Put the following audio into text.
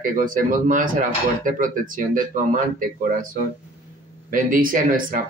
Que gocemos más a la fuerte protección de tu amante corazón. Bendice a nuestra